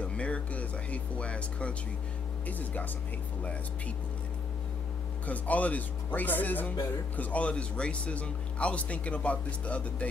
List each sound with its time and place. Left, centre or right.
0.0 s a sound: centre
2.4 s speech: left
5.2 s speech: left